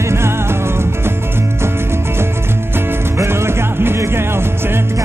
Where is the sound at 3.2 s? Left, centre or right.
Right.